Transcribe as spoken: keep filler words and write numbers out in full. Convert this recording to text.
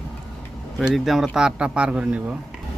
তো এদিক দিয়ে আমরা তারটা পার করে নিব।